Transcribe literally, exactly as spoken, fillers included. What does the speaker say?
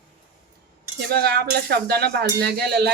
हे बघा, आपला साबुदाणा भाजला गेलेला.